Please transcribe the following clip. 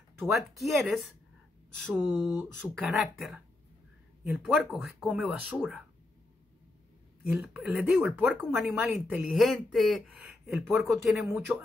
Tú adquieres su carácter. Y el puerco come basura. Y les digo, el puerco es un animal inteligente. El puerco tiene mucho.